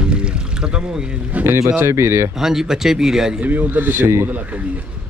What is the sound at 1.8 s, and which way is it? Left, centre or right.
Speech, right.